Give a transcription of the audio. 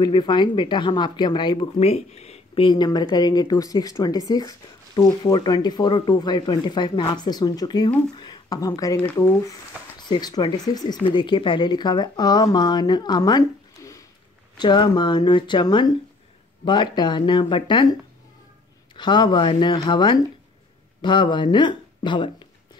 Will be fine. बेटा हम आपकी अमराई बुक में पेज नंबर करेंगे 26 26, 24 24 और 25 25 मैं आपसे सुन चुकी हूँ। अब हम करेंगे 26 26। इसमें देखिए पहले लिखा हुआ है अमन अमन, चमन चमन, बटन बटन, हवन हवन, भवन भवन।